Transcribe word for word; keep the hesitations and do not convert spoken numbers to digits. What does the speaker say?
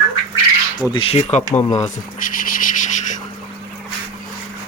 O dişiyi kapmam lazım.